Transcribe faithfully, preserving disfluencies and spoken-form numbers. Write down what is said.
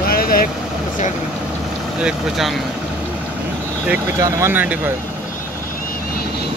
एक पचानवे, एक पचानवे, one ninety five.